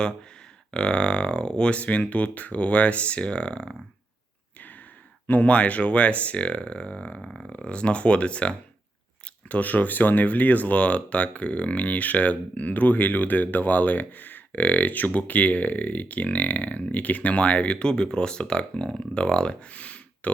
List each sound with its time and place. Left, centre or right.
0.7 s speech: centre
5.3 s speech: left
7.2 s speech: centre
7.5 s speech: left
9.5 s speech: left